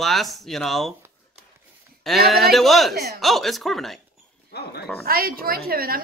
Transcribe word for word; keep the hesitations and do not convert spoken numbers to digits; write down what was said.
Glass, you know. And Yeah, but I it was. Him. Oh, it's Corviknight. Oh, nice. Corviknight. I had joined him, and I'm.